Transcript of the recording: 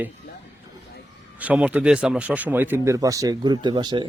সমর্থ দিয়েছে। আমরা সবসময় ইতিমদের পাশে, গরিবদের পাশে।